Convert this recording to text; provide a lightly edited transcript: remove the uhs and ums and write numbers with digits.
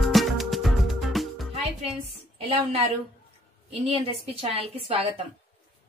Hi friends, ఎలా ఉన్నారు? Indian recipe ఛానల్కి స్వాగతం.